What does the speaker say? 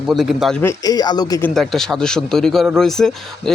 বলে কিন্তু আসবে। এই আলোকে কিন্তু একটা সাজেশন তৈরি করা রয়েছে।